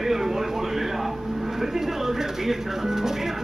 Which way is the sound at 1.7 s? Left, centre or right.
Centre.